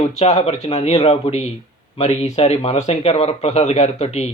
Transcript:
ఉత్సాహపరిచిన అనిల్ రావిపూడి మరి ఈసారి మనశంకర్ వరప్రసాద్ గారితో.